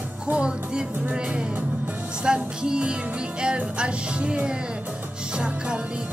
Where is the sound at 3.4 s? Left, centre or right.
Centre.